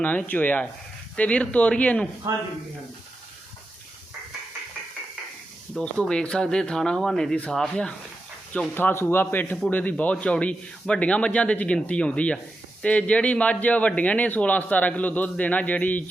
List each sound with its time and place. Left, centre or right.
0.0 s a man's voice: centre
2.3 s speech: right
5.8 s speech: centre
8.7 s a man's voice: left